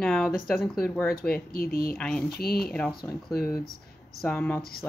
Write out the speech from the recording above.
Now, this does include words with ed, ing. It also includes some multisyllabic.